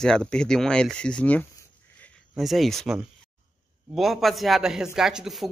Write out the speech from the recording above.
Rapaziada, perdeu uma hélicezinha. Mas é isso, mano. Bom, rapaziada, resgate do fogo.